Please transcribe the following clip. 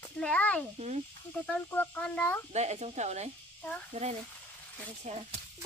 Mẹ ơi, Ừ. không thấy con cua con đâu? Đây, ở trong chậu này. Đâu? Ra đây này. Ra đây xem.